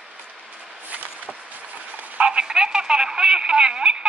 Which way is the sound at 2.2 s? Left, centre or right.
Right.